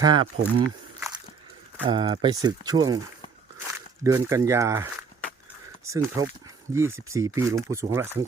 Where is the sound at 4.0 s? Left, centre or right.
Centre.